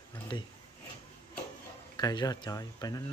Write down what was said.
Đi. Cái ra cho phải nó.